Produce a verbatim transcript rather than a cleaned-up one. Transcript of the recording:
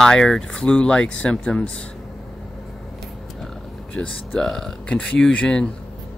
Tired, flu-like symptoms, uh, just uh, confusion.